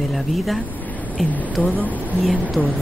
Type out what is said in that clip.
De la vida en todo y en todo.